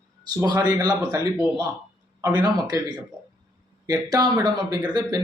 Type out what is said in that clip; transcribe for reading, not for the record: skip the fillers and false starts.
சுபகாரியங்கள்லாம் இப்போ தள்ளி போகுமா அப்படின்னா நம்ம கேள்வி கேட்போம். 8ஆம் இடம் அப்படிங்கிறது பெண்.